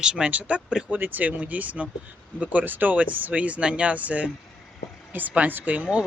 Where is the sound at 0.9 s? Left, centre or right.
Right.